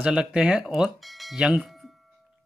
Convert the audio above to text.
लगते हैं और यंग।